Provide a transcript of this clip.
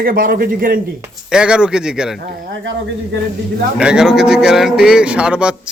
থেকে 12 KG guarantee. 11 KG guarantee. হ্যাঁ, 11 KG guarantee দিলাম। 11 কেজি গ্যারান্টি, ষাঁড় বাচ্চা।